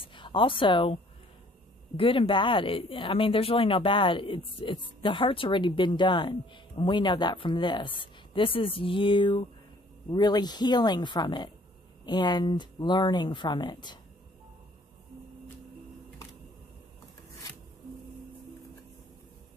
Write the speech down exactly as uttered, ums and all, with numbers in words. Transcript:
Also, good and bad. It, I mean, there's really no bad. It's, it's the hurt's already been done. And we know that from this. This is you really healing from it and learning from it.